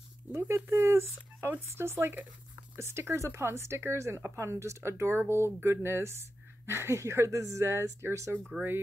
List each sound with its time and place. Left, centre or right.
0.3 s speech: right